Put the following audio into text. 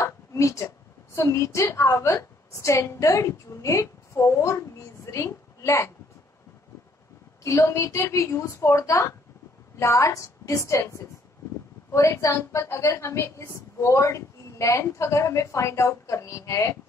Meter. So meter our standard unit for measuring length. Kilometer we use for the large distances. For example, अगर हमें इस board की length अगर हमें find out करनी है।